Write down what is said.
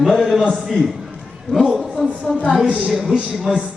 У мене нема слів. Просто з фантазією. Вищі.